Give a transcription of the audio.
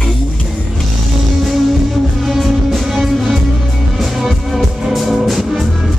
(no speech)